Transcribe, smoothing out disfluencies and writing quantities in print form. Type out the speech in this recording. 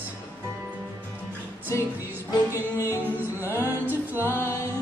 Take these broken wings and learn to fly.